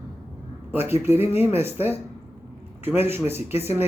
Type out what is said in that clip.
Rakipleri Nîmes'te küme düşmesi kesinleşti.